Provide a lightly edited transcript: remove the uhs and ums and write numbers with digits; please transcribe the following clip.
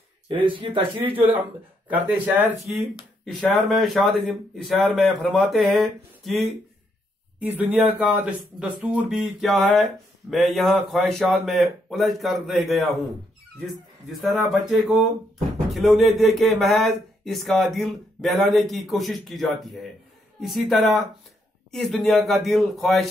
इसकी तशरीह जो हम करते हैं शायर की, इस शायर में शाद इस शायर में फरमाते हैं कि इस दुनिया का दस्तूर भी क्या है, मैं यहाँ ख्वाहिशात में उलझ कर रह गया हूँ। जिस तरह बच्चे को खिलौने दे के महज इसका दिल बहलाने की कोशिश की जाती है, इसी तरह इस दुनिया का दिल ख्वाहिश।